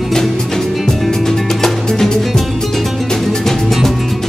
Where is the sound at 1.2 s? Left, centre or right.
Centre.